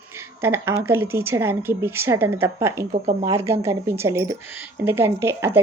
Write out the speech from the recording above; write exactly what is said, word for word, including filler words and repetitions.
తన ఆకలి తీర్చడానికి భిక్షాటన తప్ప ఇంకొక మార్గం కనిపించలేదు. ఎందుకంటే అతడి.